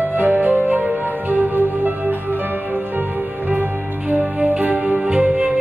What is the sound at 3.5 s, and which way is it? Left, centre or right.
Music, right.